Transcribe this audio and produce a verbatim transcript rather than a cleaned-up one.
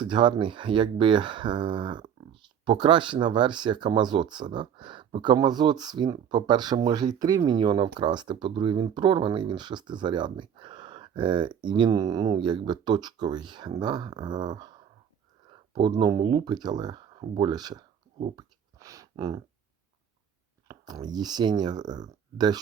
Гарний, якби е, покращена версія Камазоца. Да? Ну, Камазоц, він, по-перше, може і три міньйона вкрасти, по-друге, він прорваний, він шестизарядний. Е, і він, ну, якби точковий. Да? Е, по одному лупить, але боляче лупить. М. Єсенія е, дещо.